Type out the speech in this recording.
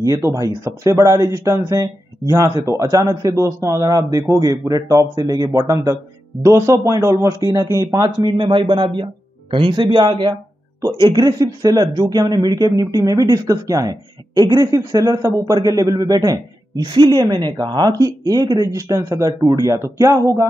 ये तो भाई सबसे बड़ा रेजिस्टेंस है। यहां से तो अचानक से दोस्तों अगर आप देखोगे पूरे टॉप से लेके बॉटम तक 200 पॉइंट ऑलमोस्ट कहीं ना कहीं 5 मिनट में भाई बना दिया, कहीं से भी आ गया। तो एग्रेसिव सेलर जो कि हमने मिड कैप निफ्टी में भी डिस्कस किया है, एग्रेसिव सेलर सब ऊपर के लेवल पे बैठे हैं। इसीलिए मैंने कहा कि एक रेजिस्टेंस अगर टूट गया तो क्या होगा।